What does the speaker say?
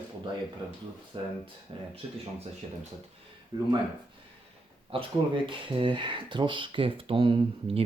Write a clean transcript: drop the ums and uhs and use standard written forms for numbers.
Podaje producent 3700 lumenów. Aczkolwiek troszkę w tą nie